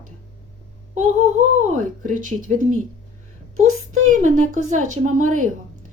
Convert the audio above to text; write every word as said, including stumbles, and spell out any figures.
Ого-гой, кричить ведмідь. Пусти мене, козаче Мамариго.